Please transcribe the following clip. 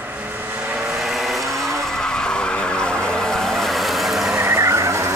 (no speech)